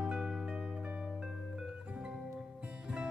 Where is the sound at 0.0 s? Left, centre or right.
Centre.